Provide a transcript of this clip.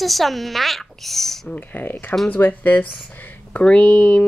This is a mouse. Okay, it comes with this green.